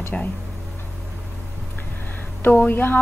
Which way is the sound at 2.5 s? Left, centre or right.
Left.